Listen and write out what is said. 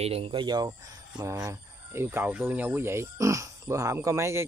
Đừng có vô mà yêu cầu tôi nha quý vị. Bữa hổm có mấy cái.